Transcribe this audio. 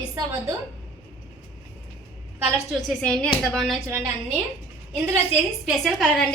Miss అవ్వద్దు. Colours చూసేసేయండి, ఎంత బాగున్నాయో చూడండి అన్నీ. ఇందులో వచ్చేసి స్పెషల్ కలర్ అండి.